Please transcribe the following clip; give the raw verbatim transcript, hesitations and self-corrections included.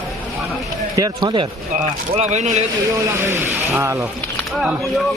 તેર છોતેર. ઓલા ભાઈ નું લેજો, એ ઓલા ભાઈ. હા, હાલો.